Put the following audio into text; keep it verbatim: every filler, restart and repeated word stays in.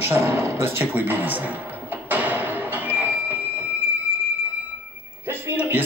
Szereg, bez ciepłej bielizny.